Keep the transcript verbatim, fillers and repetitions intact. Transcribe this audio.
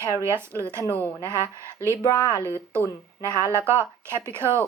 Aquarius หรือธนูนะคะ Libra หรือตุลนะคะ แล้วก็ Capricorn.